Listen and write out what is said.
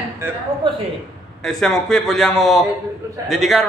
Così. E siamo qui e vogliamo dedicare.